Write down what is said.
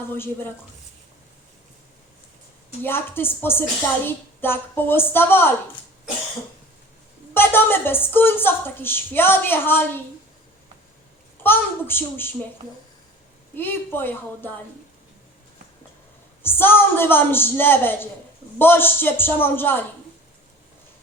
Wozie brakuje. Jak tyż poseptali, tak poôstŏwali. Bydōmy bez kōńca w taki świat jechali. Pōn Bōg sie uśmiechnōł i pojechoł dalij. W sōndy wam źle bedzie, boście przemōndrzali.